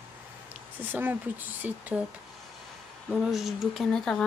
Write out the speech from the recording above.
C'est ça mon petit setup. Bon là, j'ai deux canettes à.